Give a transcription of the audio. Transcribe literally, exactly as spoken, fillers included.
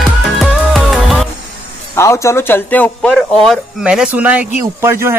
आओ चलो चलते हैं ऊपर। और मैंने सुना है कि ऊपर जो है।